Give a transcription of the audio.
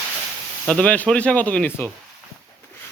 দাদু ভাই, সরিষা কত করে নিছো?